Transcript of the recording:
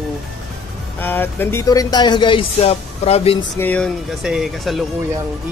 At nandito rin tayo guys sa province ngayon kasi kasalukuyang